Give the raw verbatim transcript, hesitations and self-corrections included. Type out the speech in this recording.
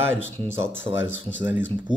Com os altos salários do funcionalismo público.